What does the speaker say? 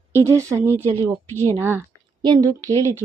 ಇದೇ ಸನ್ನಿಧಿಯಲ್ಲಿ ಒಪ್ಪಿಗೆನಾ ಎಂದು ಕೇಳಿದ್ರು.